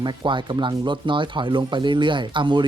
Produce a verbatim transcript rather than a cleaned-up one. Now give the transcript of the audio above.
แม็กควายกำลังลดน้อยถอยลงไปเรื่อยๆอาโม